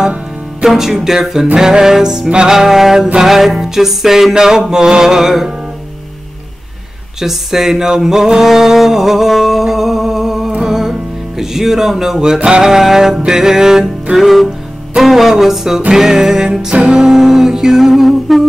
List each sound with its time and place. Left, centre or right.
0.7 s music: centre
2.5 s music: centre
7.2 s a sound: centre
10.5 s music: centre